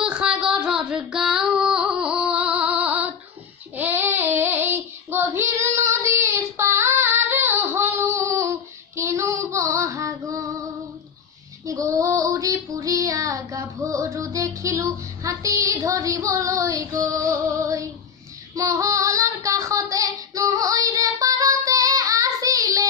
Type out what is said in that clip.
সাগৰৰ গাঁৱত। এই গভীৰ নদীত পাৰ হলো কিনো বহাগত। গৌৰীপুৰীয়া গাভৰু দেখিলো হাতী ধৰিবলৈ গৈ। মহলৰ কাষতে নৈৰে পাৰতে আছিলে।